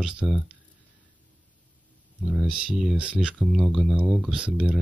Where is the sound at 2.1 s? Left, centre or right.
Right.